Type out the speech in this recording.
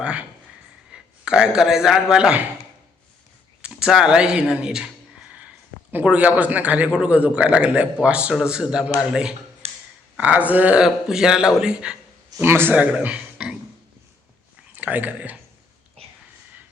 काय करायचं आज मला चालायची ना नीट. गुडघ्यापासून खाली गुडघं दुखायला लागलं, पासवर्ड सुद्धा मारलंय. आज पूजाला लावले मसाकडं. काय करायचं?